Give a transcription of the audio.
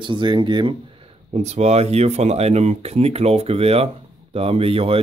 Zu sehen geben. Und zwar hier von einem Knicklaufgewehr. Da haben wir hier heute.